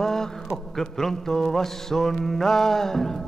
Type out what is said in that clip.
Bajo que pronto va a sonar.